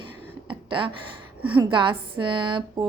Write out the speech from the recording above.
একটা গাছ।